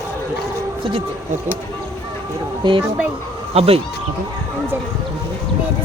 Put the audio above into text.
Sujith. Okay. പേര്? Abhay. Okay. Anjali.